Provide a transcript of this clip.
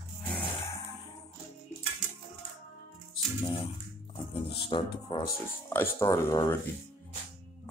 So now I'm going to start the process. I started already.